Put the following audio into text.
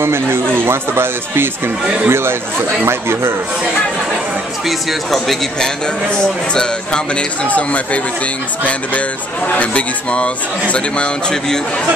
Woman who wants to buy this piece can realize it might be her. This piece here is called Biggie Panda. It's a combination of some of my favorite things, panda bears and Biggie Smalls. So I did my own tribute.